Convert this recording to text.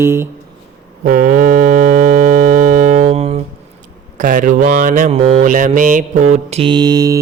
ஓம் கருவான மூலமே போற்றி.